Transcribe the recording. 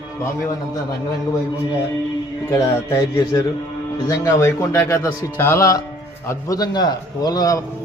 స్వామివారిని అంతా రంగరంగ వైభవంగా ఇక్కడ తయారు చేశారు. నిజంగా వైకుంఠ ఏకాదశి చాలా అద్భుతంగా పూల